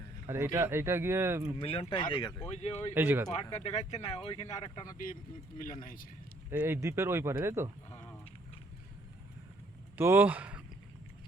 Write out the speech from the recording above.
আর এইটা গিয়ে মিলনটা এই জায়গাতে। ওই যে ওই এই জায়গাতে। পাহাড়টা দেখাচ্ছে না, ওইখানে আর একটা নদী মিলন হয়েছে। এই দ্বীপের ওই পারে, তাই তো? হ্যাঁ। তো।